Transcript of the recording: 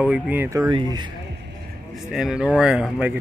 We be in threes, standing around, making.